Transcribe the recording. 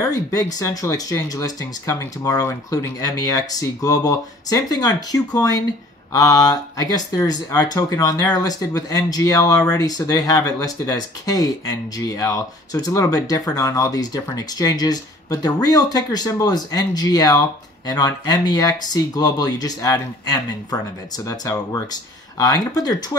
Very big central exchange listings coming tomorrow, including MEXC Global. Same thing on KuCoin. I guess there's our token on there listed with NGL already, so they have it listed as KNGL. So it's a little bit different on all these different exchanges. But the real ticker symbol is NGL, and on MEXC Global, you just add an M in front of it. So that's how it works. I'm going to put their Twitter.